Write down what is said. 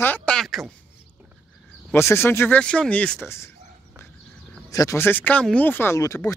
Atacam. Vocês são diversionistas. Certo? Vocês camuflam a luta. Por